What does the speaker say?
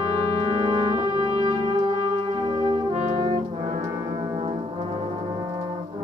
(no speech)